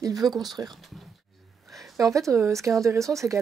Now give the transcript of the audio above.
Il veut construire. Mais en fait, ce qui est intéressant, c'est qu'à